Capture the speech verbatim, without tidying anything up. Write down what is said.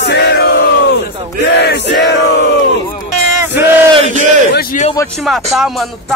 Terceiro! Terceiro! Sangue! Hoje eu vou te matar, mano, tá?